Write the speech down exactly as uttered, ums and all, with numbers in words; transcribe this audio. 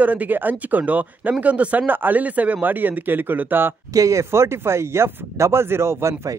ಅವರೊಂದಿಗೆ ಹಂಚಿಕೊಂಡು ನಮಗೊಂದು ಸಣ್ಣ ಅಳಿಲು ಸೇವೆ ಮಾಡಿ ಎಂದು ಕೇಳಿಕೊಳ್ಳುತ್ತಾ K A forty five F double zero one five.